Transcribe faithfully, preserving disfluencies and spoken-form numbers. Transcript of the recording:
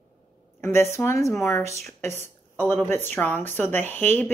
And this one's more, is a little bit strong. So the Hey